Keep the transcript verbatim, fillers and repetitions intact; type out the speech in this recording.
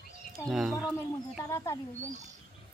তাই হ্যাঁ। গরমের মধ্যে তাড়াতাড়ি হইবেন।